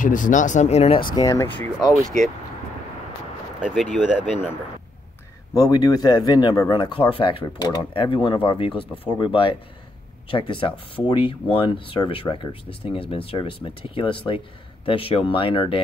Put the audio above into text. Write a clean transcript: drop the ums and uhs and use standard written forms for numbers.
This is not some internet scam. Make sure you always get a video of that VIN number. What we do with that VIN number, run a Carfax report on every one of our vehicles before we buy it. Check this out, 41 service records. This thing has been serviced meticulously. Does show minor damage.